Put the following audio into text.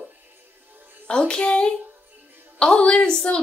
Okay. Oh, it is so